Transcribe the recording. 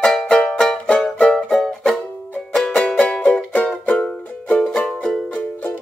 (no speech)